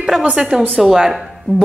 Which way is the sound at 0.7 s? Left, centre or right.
Centre.